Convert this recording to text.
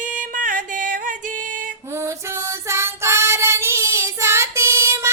મહાદેવજી. હું છું શંકરની સતી.